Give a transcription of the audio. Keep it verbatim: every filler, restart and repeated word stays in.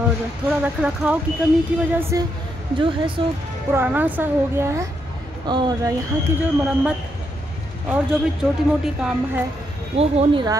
और थोड़ा रख रखाव की कमी की वजह से जो है सो पुराना सा हो गया है। और यहाँ की जो मरम्मत और जो भी छोटी मोटी काम है वो हो नहीं रहा।